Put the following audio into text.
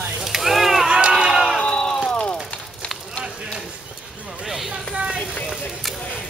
Oh!